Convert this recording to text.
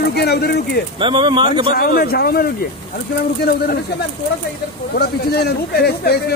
रुकिए ना, उधर रुकिए। मैम हमें मार के छाव में रुकिए। अनुष्का मैम रुकिए ना, उधर रुकिए। मैम थोड़ा सा इधर, थोड़ा पीछे जाइए ना, स्पेस।